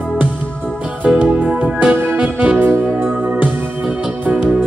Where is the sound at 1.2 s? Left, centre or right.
Right.